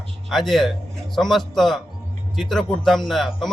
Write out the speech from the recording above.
આજે સમસ્ત ચિત્રકૂટ ધામના તમામ.